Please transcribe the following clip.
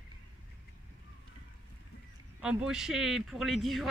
Embauché pour les 10 jours.